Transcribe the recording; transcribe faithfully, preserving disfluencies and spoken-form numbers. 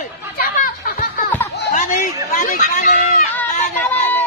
Panik, panik, panik, panik.